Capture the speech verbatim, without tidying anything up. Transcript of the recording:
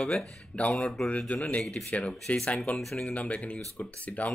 হবে, ডাউনওয়ার্ড লোডের জন্য নেগেটিভ শিয়ার হবে। সেই সাইন কনভেনশনে কিন্তু আমরা এখানে ইউজ করতেছি। ডাউন।